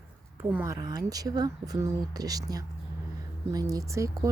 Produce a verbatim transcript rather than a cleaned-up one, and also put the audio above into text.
Помаранчева внутрішня. Мені цей колір.